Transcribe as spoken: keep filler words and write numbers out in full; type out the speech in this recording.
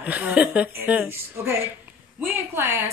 Uh, at least, okay? We in class.